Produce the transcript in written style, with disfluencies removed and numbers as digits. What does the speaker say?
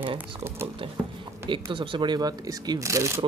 हैं, इसको खोलते हैं। एक तो सबसे बड़ी बात, इसकी वेलक्रो।